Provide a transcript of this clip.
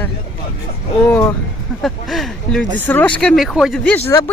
О, люди с рожками ходят. Видишь, забыли.